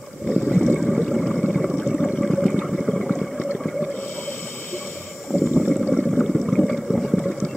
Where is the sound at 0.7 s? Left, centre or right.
Centre.